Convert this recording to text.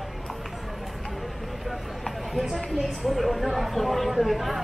Ja, tak lægges under og.